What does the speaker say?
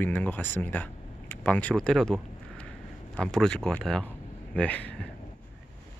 있는 것 같습니다. 망치로 때려도 안 부러질 것 같아요. 네.